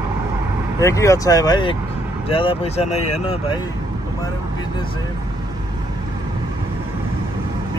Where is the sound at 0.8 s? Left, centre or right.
Centre.